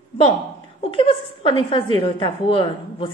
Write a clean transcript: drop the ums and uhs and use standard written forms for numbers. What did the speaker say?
Bom, o que vocês podem fazer, oitavo ano?